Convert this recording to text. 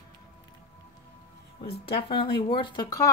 It was definitely worth the cost.